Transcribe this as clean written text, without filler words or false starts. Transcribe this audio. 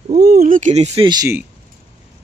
Ooh, look at the fishy.